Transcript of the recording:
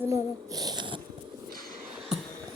Onu.